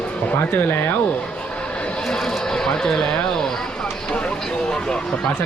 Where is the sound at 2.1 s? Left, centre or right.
Centre.